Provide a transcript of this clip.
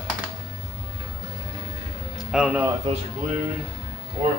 I don't know if those are glued or if